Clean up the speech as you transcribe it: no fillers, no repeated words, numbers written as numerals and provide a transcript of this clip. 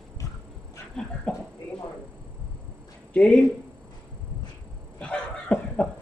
게임?